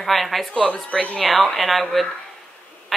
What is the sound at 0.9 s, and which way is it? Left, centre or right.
Speech, left.